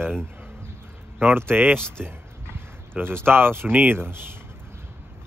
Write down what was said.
Del norte-este de los Estados Unidos.